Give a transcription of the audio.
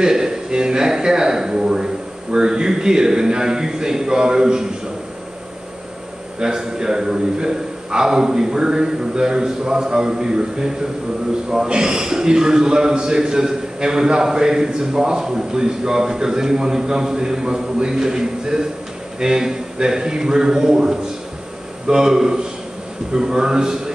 Fit in that category where you give and now you think God owes you something. That's the category you fit. I would be weary of those thoughts. I would be repentant of those thoughts. Hebrews 11:6 says, and without faith it's impossible to please God, because anyone who comes to him must believe that he exists and that he rewards those who earnestly